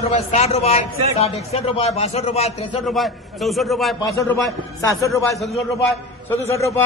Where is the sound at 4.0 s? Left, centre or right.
Centre.